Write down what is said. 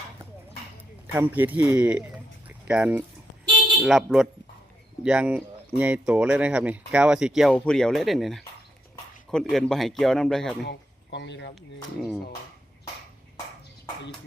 ทำพิธี การ รับรถ อย่างใหญ่โตเลยนะครับนี่กาว่าสิเกี่ยวผู้เดียวเลยเด้นี่นะ คนอื่นบ่ให้เกี่ยวนำเลยครับนี่ กล้องนี้นะครับหนึ่ง สอง